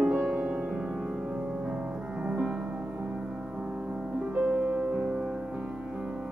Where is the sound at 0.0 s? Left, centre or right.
Centre.